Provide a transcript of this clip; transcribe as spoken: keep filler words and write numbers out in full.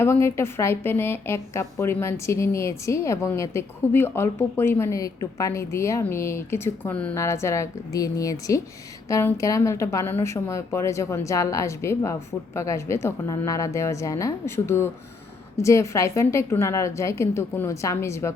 এবং একটা ফ্রাই প্যানে এক কাপ পরিমাণ চিনি নিয়েছি এবং এতে খুবই অল্প পরিমাণের একটু পানি দিয়ে আমি কিছুক্ষণ নাড়াচাড়া দিয়ে নিয়েছি, কারণ ক্যারামেলটা বানানোর সময় পরে যখন জাল আসবে বা ফুটপাক আসবে তখন আর নাড়া দেওয়া যায় না। শুধু যে ফ্রাই প্যানটা একটু নাড়া যায়, কিন্তু কোনো চামিচ বা